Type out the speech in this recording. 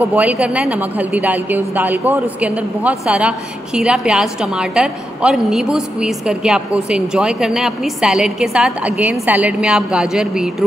Boil करना है नमक हल्दी डाल के उस दाल को, और उसके अंदर बहुत सारा खीरा, प्याज, टमाटर और नींबू स्क्वीज करके आपको उसे एंजॉय करना है अपनी सैलेड के साथ। अगेन सैलेड में आप गाजर, बीटरूट।